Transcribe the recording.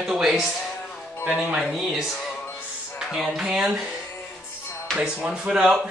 At the waist, bending my knees, hand, hand, place one foot out.